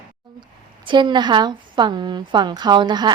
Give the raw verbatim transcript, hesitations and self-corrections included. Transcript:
เช่นนะคะ ฝั่งฝั่งเขานะคะ